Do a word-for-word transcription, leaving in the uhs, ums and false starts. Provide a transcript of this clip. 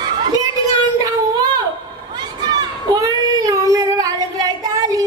Dating आउने ठाउँ हो? होइन, मेरो भालेको लागि।